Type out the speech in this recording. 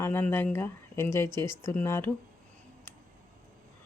ఆనందంగా ఎంజాయ్ చేస్తున్నారు.